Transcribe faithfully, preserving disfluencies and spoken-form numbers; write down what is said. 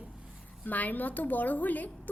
মায়ের মতো বড় হলে।